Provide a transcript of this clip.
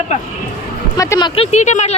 ಮತ್ತೆ ಮಕ್ಳು ತೀಟೆ ಮಾಡ್ಲ.